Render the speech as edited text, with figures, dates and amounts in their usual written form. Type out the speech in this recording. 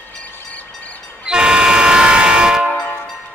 (no speech)